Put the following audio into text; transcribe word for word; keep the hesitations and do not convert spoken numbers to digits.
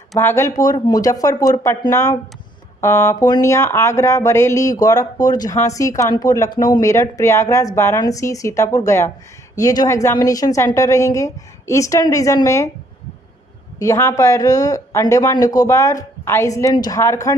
भागलपुर, मुजफ्फरपुर, पटना, पूर्णिया, आगरा, बरेली, गोरखपुर, झांसी, कानपुर, लखनऊ, मेरठ, प्रयागराज, वाराणसी, सीतापुर, गया, ये जो है एग्जामिनेशन सेंटर रहेंगे। ईस्टर्न रीजन में यहाँ पर अंडमान निकोबार आइलैंड, झारखंड।